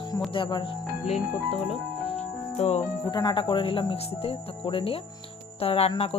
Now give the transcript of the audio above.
মধ্যে আবার ব্লেন্ড করতে হলো। তো ঘুটানাটা করে নিলাম মিক্সিতে, তা করে নিয়ে তা রান্না।